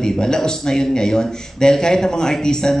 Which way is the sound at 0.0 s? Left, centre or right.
Centre.